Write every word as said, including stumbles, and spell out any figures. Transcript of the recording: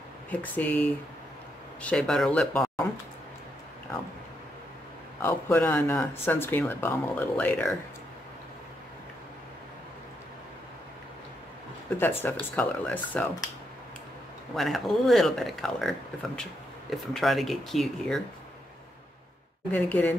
Pixi Shea Butter Lip Balm. I'll, I'll put on a sunscreen lip balm a little later. But that stuff is colorless, so I want to have a little bit of color if I'm tr if I'm trying to get cute here. I'm gonna get